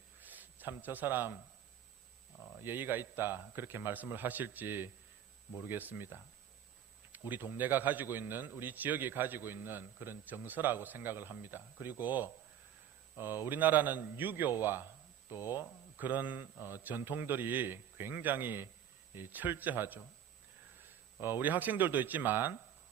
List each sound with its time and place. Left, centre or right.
0.2 s a sound: right
2.6 s a man's voice: right
21.2 s a man's voice: right